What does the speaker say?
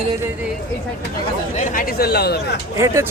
এই সাইডটা দেখা যাবে, হাঁটি চলে যাবে। হেঁটে।